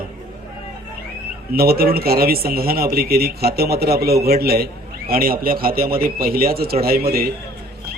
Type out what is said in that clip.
नवतरुण कारावी संघानं आपली केली. खातं मात्र आपलं उघडलंय आणि आपल्या खात्यामध्ये पहिल्याच चढाईमध्ये.